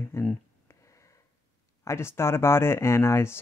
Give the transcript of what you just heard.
And I just thought about it, and I